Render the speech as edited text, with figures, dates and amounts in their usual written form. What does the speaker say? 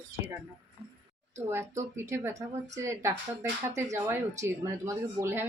রান্না। তো এত পিঠে ব্যথা করছে, ডাক্তার দেখাতে যাওয়াই উচিত, মানে তোমাদেরকে বলে আমি।